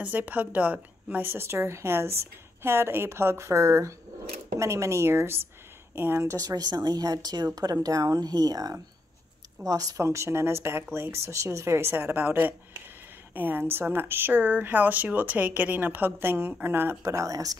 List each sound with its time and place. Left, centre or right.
0.0 s speech: right
1.2 s speech: right
6.2 s speech: right
7.5 s speech: right
17.0 s speech: right